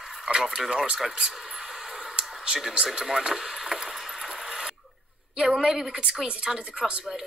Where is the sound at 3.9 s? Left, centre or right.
Centre.